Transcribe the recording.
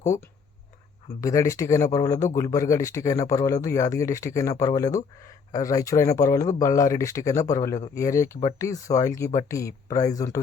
Bidar district అయినా పర్వాలేదు, Gulbarga district అయినా పర్వాలేదు, యాదగిరి డిస్టిక్ అయినా పర్వాలేదు, రాయచూర్ అయినా పర్వాలేదు, బళ్ళారి డిస్టిక్ అయినా పర్వాలేదు. ఏరియాకి బట్టి, సాయిల్కి బట్టి ప్రైస్ ఉంటుంది.